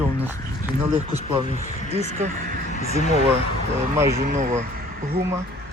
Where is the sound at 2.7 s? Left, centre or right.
Centre.